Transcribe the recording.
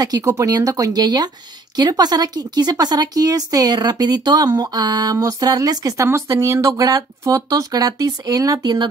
Aquí Cuponeando con Yeya. Quise pasar aquí rapidito a mostrarles que estamos teniendo fotos gratis en la tienda.